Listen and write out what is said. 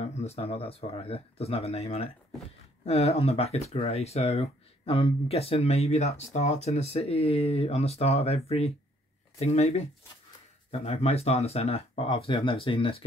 Don't understand what that's for either. It doesn't have a name on it. On the back it's grey, so I'm guessing maybe that starts in the city on the start of every thing, maybe. Don't know, it might start in the centre, but obviously I've never seen this.